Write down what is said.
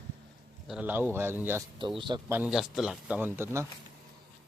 जरा लावू होय अजून जास्त, ऊसाक पाणी जास्त लागतं म्हणतात ना.